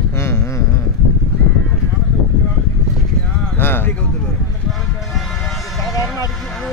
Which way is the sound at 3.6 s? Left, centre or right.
Left.